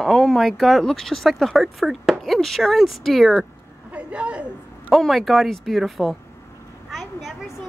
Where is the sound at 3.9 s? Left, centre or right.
Centre.